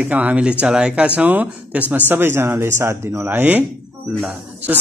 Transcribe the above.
कार्यक्रम हामीले चलाएका छौँ, त्यसमा सबैजनाले साथ दिनुहोला है। ल।